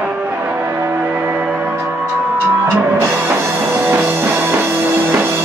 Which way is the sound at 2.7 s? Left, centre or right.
Right.